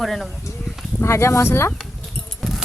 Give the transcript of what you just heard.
করে নেবো। ভাজা মশলা।